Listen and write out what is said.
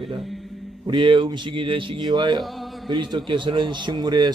우리의 음식이 되시기 위하여 그리스도께서는 식물의